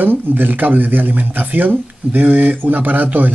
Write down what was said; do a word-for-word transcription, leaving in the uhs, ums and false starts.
Del cable de alimentación de un aparato.